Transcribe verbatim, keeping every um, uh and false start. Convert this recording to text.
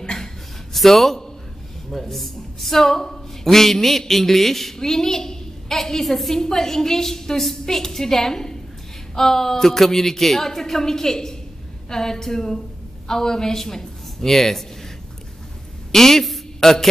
So So we need English we need at least a simple English to speak to them. Uh, to communicate. Uh, to communicate uh, to our management. Yes. If a